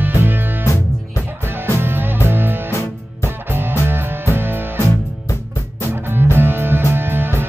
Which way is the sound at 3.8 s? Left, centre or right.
Right.